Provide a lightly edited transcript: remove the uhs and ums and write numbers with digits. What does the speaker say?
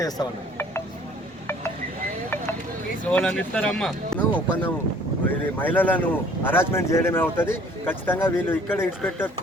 చేస్తా ఉన్నాం. ఒప్పందం ఇది మహిళలను హరాస్మెంట్ చేయడమే అవుతుంది. ఖచ్చితంగా వీళ్ళు ఇక్కడ ఇన్స్పెక్టర్.